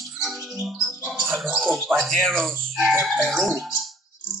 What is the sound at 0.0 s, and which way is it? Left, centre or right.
Music, centre.